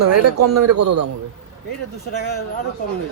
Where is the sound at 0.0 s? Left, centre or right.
Right.